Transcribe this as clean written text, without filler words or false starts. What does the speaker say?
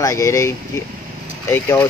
Là vậy đi. Echo.